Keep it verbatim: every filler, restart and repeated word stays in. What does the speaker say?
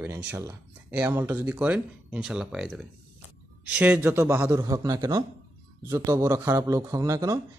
ইনশাল্লাহ। এই আমলটা যদি করেন ইনশাল্লাহ পেয়ে যাবেন। সে যত বাহাদুর হোক না কেন, যত বড় খারাপ লোক হোক না কেন।